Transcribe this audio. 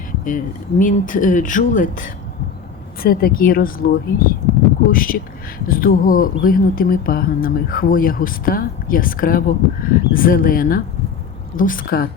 Мінт Джулет – це такий розлогий кущик з дуго вигнутими пагонами. Хвоя густа, яскраво зелена, луската.